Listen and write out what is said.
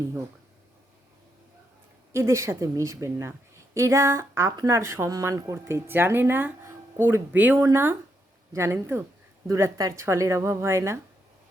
হোক, এদের সাথে মিশবেন না। এরা আপনার সম্মান করতে জানে না, করবেও না। জানেন তো, দুরাত্মার ছলের অভাব হয় না।